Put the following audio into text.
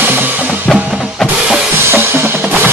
(no speech)